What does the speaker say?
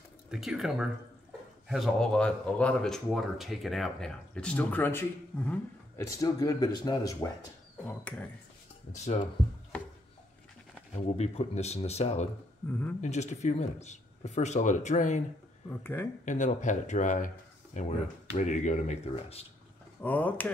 The cucumber has a lot of its water taken out now. It's still crunchy. It's still good, but it's not as wet. Okay. And we'll be putting this in the salad in just a few minutes. But first I'll let it drain. Okay. And then I'll pat it dry, and we're ready to go to make the rest. Okay.